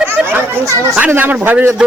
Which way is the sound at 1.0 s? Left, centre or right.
Right.